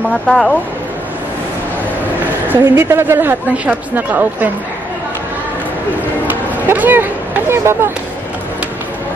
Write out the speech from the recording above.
Mga tao. So, hindi talaga lahat ng shops naka-open. Come here. Come here, Baba.